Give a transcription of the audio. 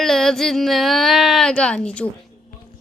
레지나가 아니죠.